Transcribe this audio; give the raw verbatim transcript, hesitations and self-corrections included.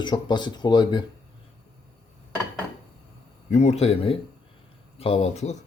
Çok basit, kolay bir yumurta yemeği, kahvaltılık.